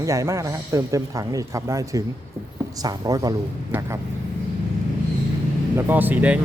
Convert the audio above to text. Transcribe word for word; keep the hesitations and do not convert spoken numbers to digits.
ใหญ่มากนะฮะเติมเต็มถังนี่ขับได้ถึง สามร้อย กว่าโลนะครับ แล้วก็สีแดง